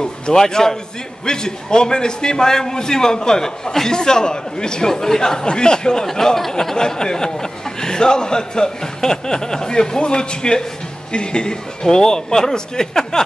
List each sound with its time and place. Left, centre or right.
0.0 s a man's voice: left
6.0 s a man's voice: centre